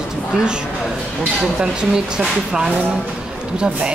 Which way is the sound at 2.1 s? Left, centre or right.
Centre.